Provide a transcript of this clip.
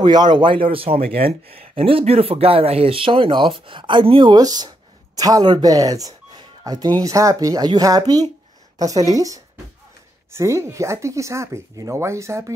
We are at White Lotus Home again, and this beautiful guy right here is showing off our newest toddler beds. I think he's happy. Are you happy? ¿Estás feliz? See, I think he's happy. You know why he's happy?